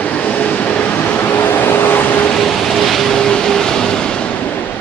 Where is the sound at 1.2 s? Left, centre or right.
Left.